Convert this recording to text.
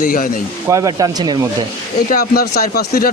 হয় নাই। কয়বার টানছেন এর মধ্যে? এটা আপনার 4-5 লিটার।